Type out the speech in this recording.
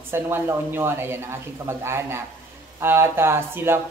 San Juan La Union, ayan ang aking kamag-anak. At sila.